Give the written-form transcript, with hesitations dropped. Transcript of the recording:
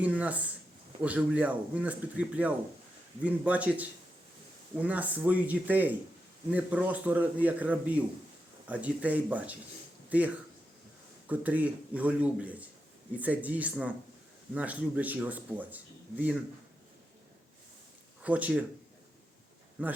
Він нас оживляв, Він нас підкріпляв, Він бачить у нас своїх дітей, не просто як рабів, а дітей бачить, тих, котрі його люблять. І це дійсно наш люблячий Господь. Він хоче.